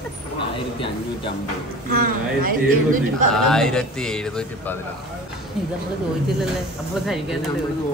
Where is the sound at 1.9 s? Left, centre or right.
Right.